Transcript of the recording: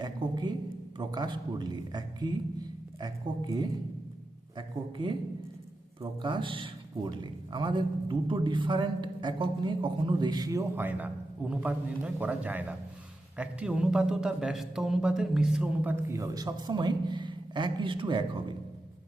এককে প্রকাশ করলে, একই এককে প্রকাশ করলে, আমাদের দুটো ডিফারেন্ট একক নিয়ে কখনো রেশিও হয় না, অনুপাত নির্ণয় করা যায় না। একটি অনুপাত ও তার ব্যস্ত অনুপাতের মিশ্র অনুপাত কী হবে? সবসময় 1:1 হবে।